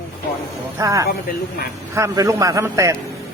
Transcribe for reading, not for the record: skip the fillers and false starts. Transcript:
คอน ถ้า ก็มันเป็นลูกหมาก ถ้ามันเป็นลูกหมากถ้ามันแตก